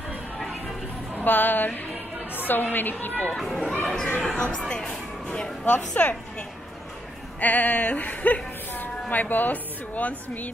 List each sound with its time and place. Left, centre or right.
1.2 s a woman's voice: left
3.3 s speech: centre
3.8 s speech: centre
5.7 s a woman's voice: left
7.3 s a sound: left
9.1 s a woman's voice: left